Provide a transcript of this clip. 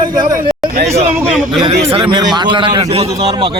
సరే, మీరు మాట్లాడకండి. మాకు.